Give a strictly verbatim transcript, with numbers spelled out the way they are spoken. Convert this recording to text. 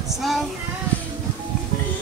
Sawa.